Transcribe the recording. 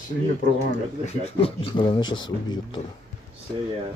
Своими правами. Блин, меня сейчас убьют тут. Все я.